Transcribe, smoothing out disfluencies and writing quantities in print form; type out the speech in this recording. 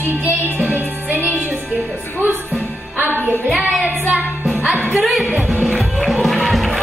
Деятелей сценических искусств объявляется открытым.